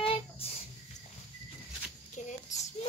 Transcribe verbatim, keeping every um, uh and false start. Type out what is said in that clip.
Get smart.